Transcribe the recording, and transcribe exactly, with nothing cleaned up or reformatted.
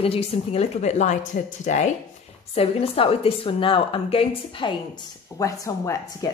Going to do something a little bit lighter today. So we're going to start with this one now. I'm going to paint wet on wet to get